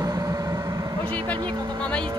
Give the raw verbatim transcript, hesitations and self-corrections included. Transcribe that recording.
Moi j'ai les palmiers quand on est en maïs.